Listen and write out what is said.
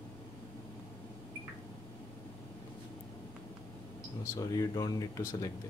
No, sorry, you don't need to select this.